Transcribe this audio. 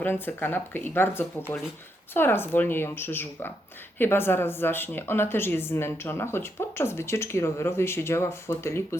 W ręce kanapkę i bardzo powoli, coraz wolniej ją przeżuwa. Chyba zaraz zaśnie. Ona też jest zmęczona, choć podczas wycieczki rowerowej siedziała w foteliku.